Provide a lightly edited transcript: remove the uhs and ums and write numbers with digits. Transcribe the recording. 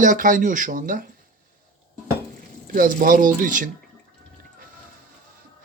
Hala kaynıyor şu anda. Biraz buhar olduğu için.